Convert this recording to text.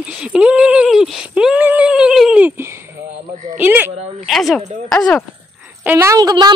ନି ନି ନି ନି ନି ନି ନି ନି ନି ଇଲେ, ଆସ ଆସ। ଏ ମାମୁଁ।